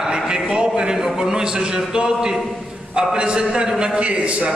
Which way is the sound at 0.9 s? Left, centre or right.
Centre.